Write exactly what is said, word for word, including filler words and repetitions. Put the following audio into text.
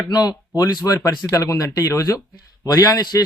Police వారి పరిస్థితి ఎలాగుందంటే, ఈరోజు ఉదయాన్నే.